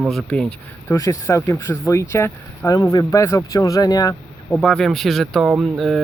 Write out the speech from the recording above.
Może 5. To już jest całkiem przyzwoicie, ale mówię, bez obciążenia. Obawiam się, że to